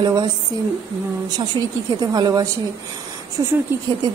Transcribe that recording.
ভালোবাসে, শাশুড়ি কী খেতে ভালোবাসে, শ্বশুর কী খেতে।